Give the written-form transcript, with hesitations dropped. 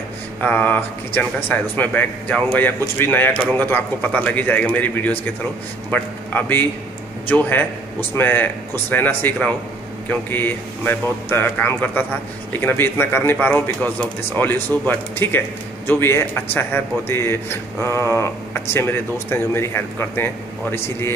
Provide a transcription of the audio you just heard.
Kitchen का, शायद उसमें बैक जाऊंगा या कुछ भी नया करूंगा तो आपको पता लग ही जाएगा मेरी वीडियोस के थ्रू। बट अभी जो है उसमें खुश रहना सीख रहा हूँ, क्योंकि मैं बहुत काम करता था लेकिन अभी इतना कर नहीं पा रहा हूँ because of this all issue. But ठीक है, जो भी है अच्छा है, बहुत ही अच्छे मेरे दोस्त हैं जो मेरी हेल्प करते हैं और इसीलिए।